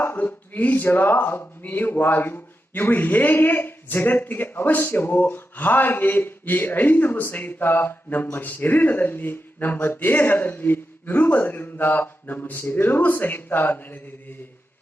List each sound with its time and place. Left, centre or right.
0.0 s speech: left